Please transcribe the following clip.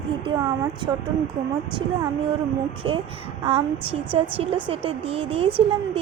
Video. আমার ছোটন ঘুমোচ্ছিল, আমি ওর মুখে আম ছিচা ছিল সেটা দিয়ে দিয়েছিলাম।